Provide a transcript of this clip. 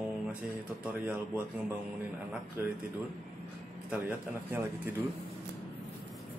Mau ngasih tutorial buat ngebangunin anak dari tidur. Kita lihat anaknya lagi tidur.